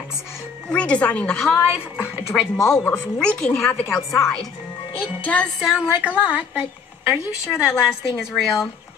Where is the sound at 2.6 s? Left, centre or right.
Centre.